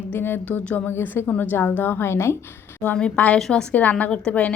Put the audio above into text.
একদিনের দুধ জমে গেছে, কোনো জাল দেওয়া হয় নাই। তো আমি পায়েসও আজকে রান্না করতে পারি।